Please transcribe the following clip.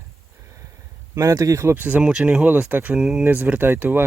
У мене такий, хлопці, замучений голос, так що не звертайте уваги.